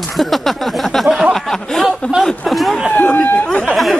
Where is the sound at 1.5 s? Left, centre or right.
Centre.